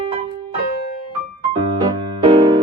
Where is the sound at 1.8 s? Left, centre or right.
Centre.